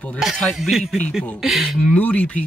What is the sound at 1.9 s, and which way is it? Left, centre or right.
Speech, left.